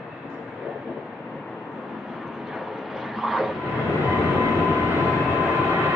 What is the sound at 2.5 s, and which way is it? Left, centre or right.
Vehicle, centre.